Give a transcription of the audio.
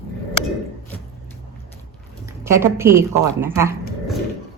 ใช้ทัพพีก่อนนะคะ